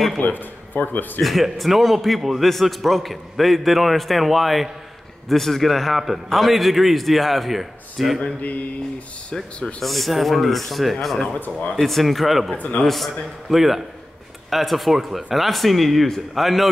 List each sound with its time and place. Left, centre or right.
0.2 s a man's voice: left
1.2 s a man's voice: centre
8.4 s a sound: left
9.8 s a man's voice: centre
11.3 s a man's voice: left
11.7 s a man's voice: centre
12.5 s a sound: left
12.8 s a man's voice: centre